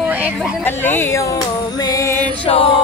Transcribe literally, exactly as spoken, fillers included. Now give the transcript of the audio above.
एक भजन गलियों में।